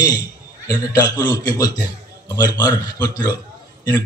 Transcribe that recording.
কেননা ঠাকুর ওকে বলতেন আমার মানসপত্র।